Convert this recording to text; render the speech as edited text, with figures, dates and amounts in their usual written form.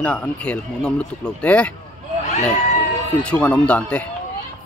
An khel hmuhnawm lutuk lo te leh field chhung an awm dan te.